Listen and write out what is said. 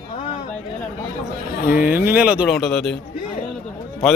ఎన్ని నెలల దూడ ఉంటుంది అది? 10.